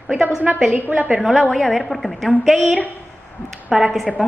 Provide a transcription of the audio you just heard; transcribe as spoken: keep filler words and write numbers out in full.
Ahorita puse una película, pero no la voy a ver porque me tengo que ir para que se ponga.